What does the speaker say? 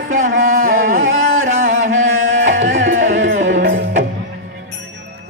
सहारा है।